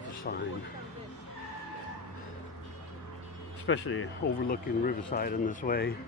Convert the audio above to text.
Sign. Especially overlooking Riverside in this way.